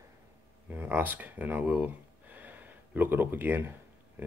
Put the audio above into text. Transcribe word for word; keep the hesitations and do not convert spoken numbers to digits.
Uh, ask and I will look it up again.